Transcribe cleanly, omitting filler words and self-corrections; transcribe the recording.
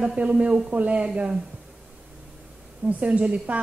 Pelo meu colega, não sei onde ele está,